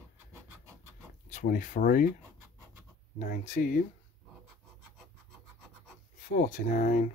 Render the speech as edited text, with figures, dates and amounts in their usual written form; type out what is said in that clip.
23, 19, 49,